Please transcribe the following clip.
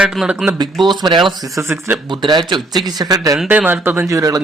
നടക്കുന്ന big boss Malayalam season 6 ബുധനാഴ്ച ഉച്ചയ്ക്ക് ശേഷം 2:45 വരെയുള്ള.